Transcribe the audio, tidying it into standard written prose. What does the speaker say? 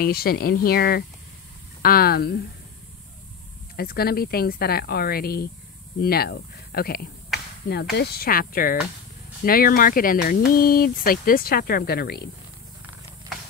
In here, it's going to be things that I already know. Okay, now this chapter, know your market and their needs. Like this chapter I'm going to read.